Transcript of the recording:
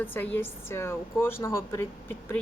Це є у кожного підприємця.